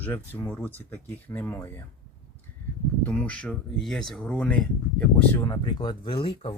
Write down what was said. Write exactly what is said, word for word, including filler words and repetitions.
Вже в цьому році таких немає. Тому що є грони, як ось, наприклад, велика.